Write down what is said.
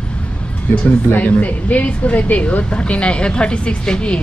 यो पनि black and white. लेडिजको चाहिँ त्यही हो, 39, 36देखि।